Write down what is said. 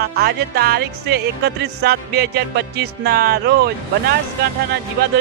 આજે તારીખ છે 31/7/2025ના રોજ બનાસકાંઠાના જીવાદોરી.